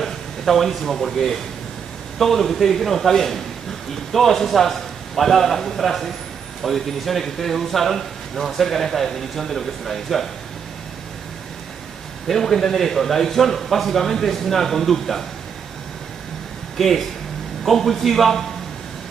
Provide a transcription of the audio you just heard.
Está buenísimo porque todo lo que ustedes dijeron está bien. Y todas esas palabras o frases o definiciones que ustedes usaron nos acercan a esta definición de lo que es una adicción. Tenemos que entender esto. La adicción básicamente es una conducta que es compulsiva.